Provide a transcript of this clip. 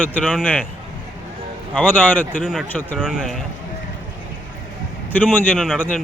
நட்சத்திரம்னு அவதார திருநட்சத்திரம்னு திருமஞ்சனம் நடந்துட்டு.